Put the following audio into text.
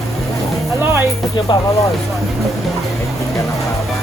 อร่อยก๋วยเตี๋ยวเปล่าอร่อย ไปกินกันลำบากว่า